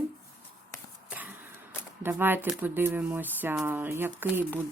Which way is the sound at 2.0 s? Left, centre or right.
Right.